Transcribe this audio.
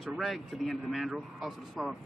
A rag to the end of the mandrel, also to swab off.